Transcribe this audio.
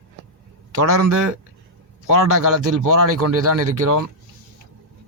தொடர்ந்து போராட்ட காலத்தில் போராடி கொண்டே தான் இருக்கிறோம்.